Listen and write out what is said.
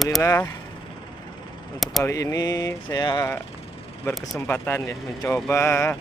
Alhamdulillah untuk kali ini saya berkesempatan ya mencoba.